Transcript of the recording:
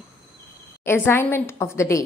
Assignment of the day.